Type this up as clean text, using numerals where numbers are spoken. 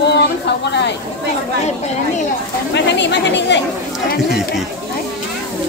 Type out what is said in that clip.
ມັນເຂົ້າບໍ່ໄດ້. ໄປທາງນີ້ ມາທາງນີ້ເອື້ອຍ.